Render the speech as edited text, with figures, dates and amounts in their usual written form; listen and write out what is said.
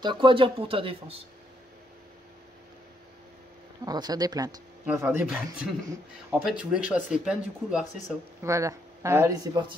T'as quoi à dire pour ta défense? On va faire des plaintes. On va faire des plaintes. En fait, tu voulais que je fasse les plaintes du couloir, c'est ça? Voilà. Allez, c'est parti.